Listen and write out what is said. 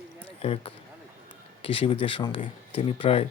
এক কৃষিবিদের সঙ্গে। তিনি প্রায়।